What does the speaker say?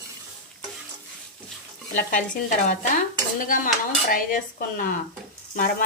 ఇలా కలిసిన తర్వాత ముందుగా మనం ఫ్రై చేసుకున్న.